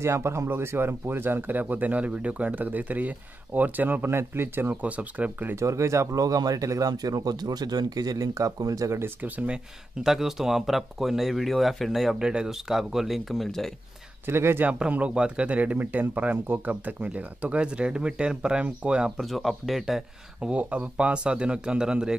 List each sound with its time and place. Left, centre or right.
0.0 s speech: right
5.6 s speech: right
10.0 s speech: centre
14.2 s speech: right
14.7 s speech: centre
19.1 s speech: centre
20.4 s speech: centre